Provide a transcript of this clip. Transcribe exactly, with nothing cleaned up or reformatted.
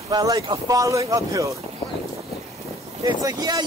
By like a following uphill. It's like, yeah,